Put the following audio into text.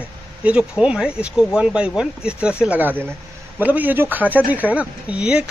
ये जो फोम है इसको 1 बाय 1 इस तरह से लगा देना है। मतलब ये जो खांचा दिख रहा है ना, ये।